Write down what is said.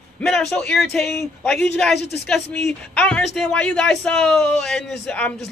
Men are so irritating. Like, you guys just disgust me. I don't understand why you guys so... And I'm just